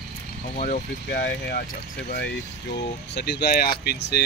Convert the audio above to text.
हमारे ऑफिस पे आए हैं आज अक्षय भाई, जो सतीश भाई आप इनसे।